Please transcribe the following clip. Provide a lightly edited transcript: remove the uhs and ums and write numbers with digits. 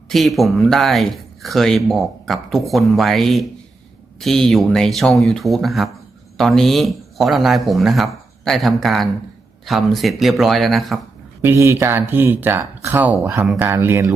ที่ผมได้เคยบอกกับทุกคนไว้ ที่อยู่ในช่อง YouTube นะครับ ตอนนี้คอร์สออนไลน์ผมนะครับ ได้ทำการทำเสร็จเรียบร้อยแล้วนะครับ วิธีการที่จะเข้าทำการเรียนรู้